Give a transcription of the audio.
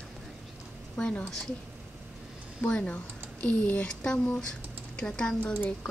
Bueno, sí. Bueno, y estamos tratando de